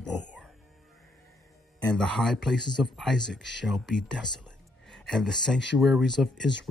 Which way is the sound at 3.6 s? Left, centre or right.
Centre.